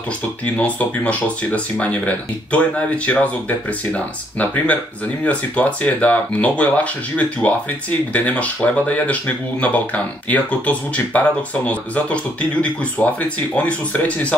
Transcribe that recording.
Što ti non stop imaš osjećaj da si manje vredan. I to je najveći razlog depresije danas. Naprimer, zanimljiva situacija je da mnogo je lakše živeti u Africi gde nemaš hleba da jedeš nego na Balkanu. Iako to zvuči paradoksalno, zato što ti ljudi koji su u Africi, oni su srećni samo